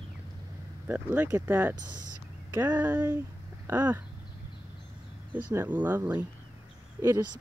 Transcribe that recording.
But look at that sky. Ah, isn't it lovely? It is